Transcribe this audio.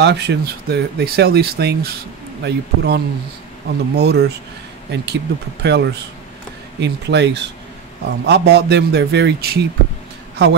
Options, they sell these things that you put on the motors and keep the propellers in place. I bought them. They're very cheap. However,